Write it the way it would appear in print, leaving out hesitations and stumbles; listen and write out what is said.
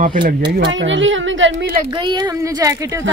वहाँ पे लग जाएगी। फाइनली हमें गर्मी लग गई है, हमने जैकेट।